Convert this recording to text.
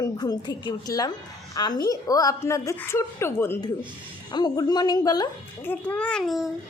ঘুম থেকে উঠলাম আমি ও আপনাদের ছোট্ট বন্ধু। আমার গুড মর্নিং বলো। Good morning.